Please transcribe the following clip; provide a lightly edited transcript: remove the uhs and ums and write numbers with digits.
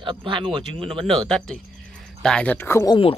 Ấp 20 quả trứng nó vẫn nở tất thì tài thật, không ung một.